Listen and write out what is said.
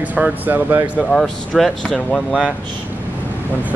Hard saddlebags that are stretched, and one latch, one